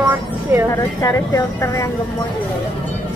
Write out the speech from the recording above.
Harus cari filter yang gemoy.